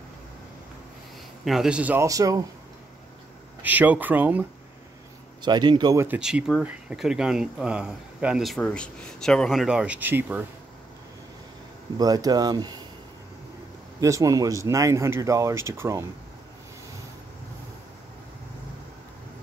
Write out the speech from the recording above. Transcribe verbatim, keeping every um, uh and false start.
Now this is also show chrome, so I didn't go with the cheaper. I could have gone uh, gotten this for several hundred dollars cheaper, but um, this one was nine hundred dollars to chrome.